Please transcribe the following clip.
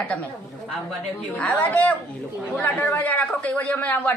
તમે આવવા દે, ખુલ્લા દરવાજા રાખો કે અમે આવવા.